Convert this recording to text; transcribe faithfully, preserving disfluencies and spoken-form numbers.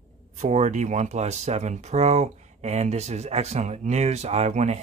for the OnePlus seven Pro, and this is excellent news. I went ahead